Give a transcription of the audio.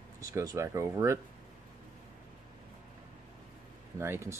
Just goes back over it. Now you can